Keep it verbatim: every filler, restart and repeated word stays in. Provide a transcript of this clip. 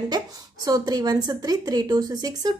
అంటే so three ones three three twos six.